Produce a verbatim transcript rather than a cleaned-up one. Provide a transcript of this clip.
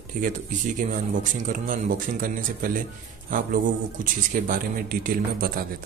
ठीक है, तो इसी के मैं अनबॉक्सिंग करूंगा। अनबॉक्सिंग करने से पहले आप लोगों को कुछ इसके बारे में डिटेल में बता देता हूँ।